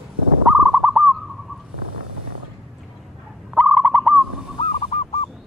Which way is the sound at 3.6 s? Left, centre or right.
Right.